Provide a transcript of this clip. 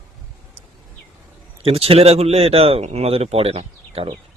কিন্তু ছেলেরা ঘুরলে এটা নজরে পড়ে না কারোর।